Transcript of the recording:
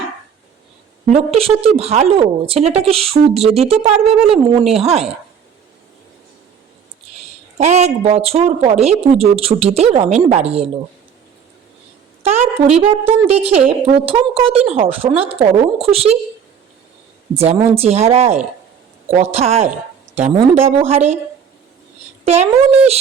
লোকটি সত্যি ভালো, ছেলেটাকে শুধরে দিতে পারবে বলে মনে হয়। এক বছর পরে পুজোর ছুটিতে রমেন বাড়ি এলো। তার পরিবর্তন দেখে প্রথম কদিন হর্ষনাথ পরম খুশি। যেমন চেহারায়, কথায়, তেমন ব্যবহারে, তেমনই।